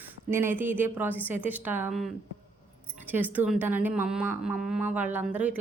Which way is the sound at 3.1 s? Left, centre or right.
Centre.